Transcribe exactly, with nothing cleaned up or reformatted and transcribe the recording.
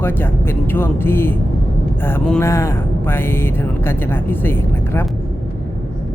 ก็จะเป็นช่วงที่ เอ่อมุ่งหน้าไปถนนกาญจนาภิเษกนะครับ